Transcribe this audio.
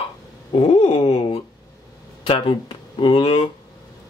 Ooh, Tapu Bulu.